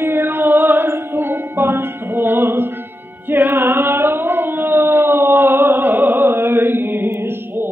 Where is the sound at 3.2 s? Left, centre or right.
Right.